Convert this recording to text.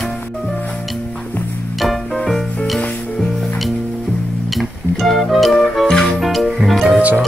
알겠죠?